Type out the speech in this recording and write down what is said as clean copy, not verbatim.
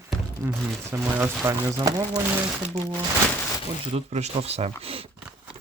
Угу, це моє останнє замовлення, яке було. Отже, тут прийшло все.